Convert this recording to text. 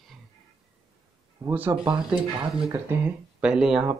वो सब बातें बाद में करते हैं, पहले यहाँ।